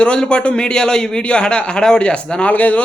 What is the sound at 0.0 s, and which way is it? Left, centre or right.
A man's voice, centre.